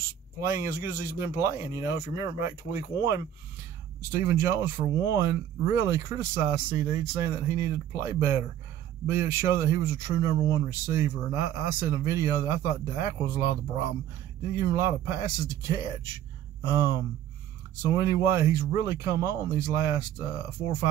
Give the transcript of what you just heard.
Playing as good as he's been playing. You know, if you remember back to week one, Stephen Jones, for one, really criticized CeeDee, saying that he needed to play better, be it show that he was a true number one receiver. And I said in a video that I thought Dak was a lot of the problem. Didn't give him a lot of passes to catch. So anyway, he's really come on these last 4 or 5.